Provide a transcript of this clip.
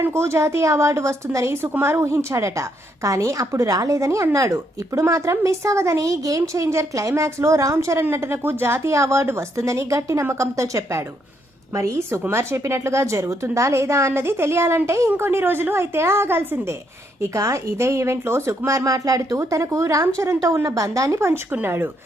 కు జాతీయ అవార్డు వస్తుందని సుకుమార్ ఊహించాడట. కానీ అప్పుడు రాలేదని అన్నాడు. ఇప్పుడు మాత్రం మిస్ అవ్వదని, game changer climax లో రామ్ చరణ్ నటనకు జాతీయ అవార్డు వస్తుందని గట్టి నమ్మకంతో చెప్పాడు. మరి సుకుమార్ చెప్పినట్లుగా జరుగుతుందా లేదా అన్నది తెలియాలంటే ఇంకొన్ని రోజులు అయితే ఆగాల్సిందే. ఇక ఇదే ఈవెంట్ లో సుకుమార్ మాట్లాడుతూ తనకు రామ్ చరణ్ తో ఉన్న బంధాన్ని పంచుకున్నాడు.